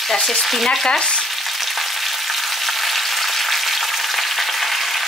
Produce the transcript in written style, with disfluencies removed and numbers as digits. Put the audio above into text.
Las espinacas.